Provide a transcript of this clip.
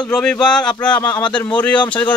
রবিবার আপনারা আমাদের মরিয়ম শাড়ি।